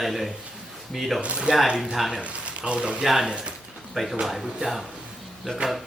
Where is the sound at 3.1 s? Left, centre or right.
Centre.